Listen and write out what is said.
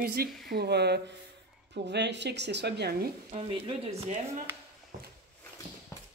Musique pour vérifier que ce soit bien mis. On met le deuxième.